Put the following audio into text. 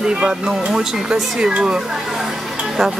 В одну очень красивую.